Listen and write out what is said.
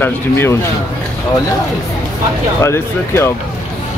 De miojo. Olha isso. Olha isso aqui, ó.